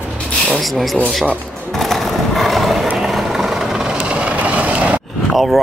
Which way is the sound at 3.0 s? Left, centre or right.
Centre.